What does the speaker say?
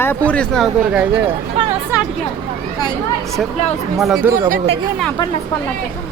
काय पुरीच नाव दुर्गा आहे ग. 60 घ्या. काय? मला दुर्गा बघत. घे ना, 50-50.